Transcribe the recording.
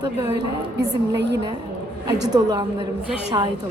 Da böyle bizimle yine acı dolu anlarımıza şahit.